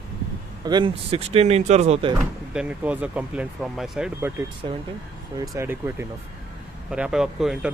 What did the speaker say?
Again 16 inchers होते then it was a complaint from my side, but it's 17, so it's adequate enough. और यहाँ पे आपको inter